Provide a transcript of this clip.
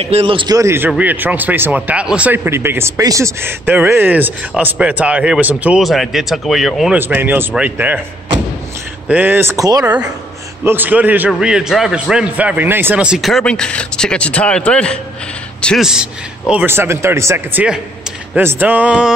It looks good. Here's your rear trunk space and what that looks like. Pretty big and spacious. There is a spare tire here with some tools, and I did tuck away your owner's manuals right there. This corner looks good. Here's your rear driver's rim. Very nice. I don't see curbing. Let's check out your tire thread. Just over 730 seconds here. This done.